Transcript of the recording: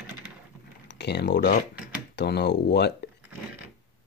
Camoed up. Don't know what.